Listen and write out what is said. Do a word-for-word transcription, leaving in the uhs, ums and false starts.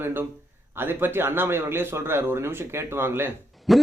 வேண்டும்? அதை பற்றி அண்ணாமலை அவர்களே சொல்றாரு. ஒரு நிமிஷம் கேட்டு வாங்களேன்.